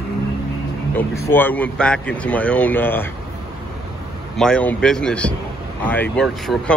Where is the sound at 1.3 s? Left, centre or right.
Centre.